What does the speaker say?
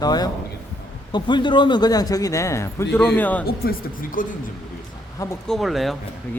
나와요? 그럼 불 들어오면 그냥 저기네. 불 들어오면 오프했을 때 불이 꺼지는지 모르겠어. 한번 꺼볼래요? 여기.